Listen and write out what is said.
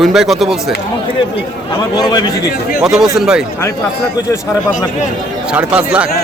তুহিন ভাই কত বলছে? আমার বড় ভাই বেশি গেছে। কত বলছেন ভাই? আমি 5 লাখ কইছি, 5.5 লাখ কইছি। 5.5 লাখ?